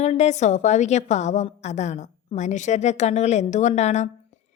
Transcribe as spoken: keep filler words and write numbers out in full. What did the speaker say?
കണ്ണുകളുടെ സ്വാഭാവിക ഭാവം അതാണ്. മനുഷ്യരുടെ കണ്ണുകൾ എന്തുകൊണ്ടാണ്?